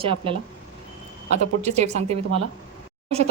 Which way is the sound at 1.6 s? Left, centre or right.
Right.